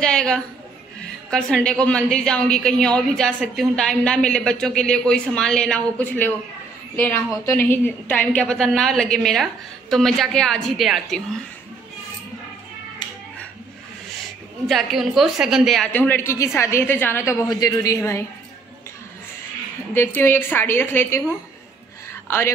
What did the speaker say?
जाएगा। कल संडे को मंदिर जाऊंगी, कहीं और भी जा सकती हूँ, टाइम ना मिले, बच्चों के लिए कोई सामान लेना हो, कुछ लेना हो तो नहीं, टाइम क्या पता ना लगे मेरा, तो मैं जाके आज ही दे आती हूँ, जाके उनको शगन दे आती हूँ। लड़की की शादी है तो जाना तो बहुत ज़रूरी है भाई। देखती हूँ एक साड़ी रख लेती हूँ और एक।